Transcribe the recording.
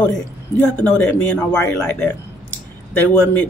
That. You have to know that men are wired like that. They weren't meant.